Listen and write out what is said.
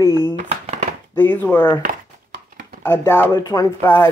Beads. These were $1.25.